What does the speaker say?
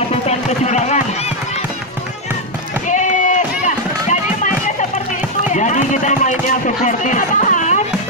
Melakukan kecurangan. Yeay, sudah. Jadi mainnya seperti itu ya. Jadi kita mainnya seperti Sudah paham?